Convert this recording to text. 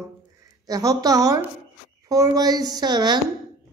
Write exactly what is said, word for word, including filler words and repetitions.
এসপ্তাহৰ four by seven.